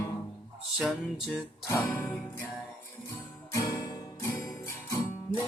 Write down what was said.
ฉันจะทำยังไง